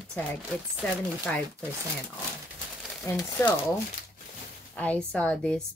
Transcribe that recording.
Tag, it's 75% off. And so I saw this.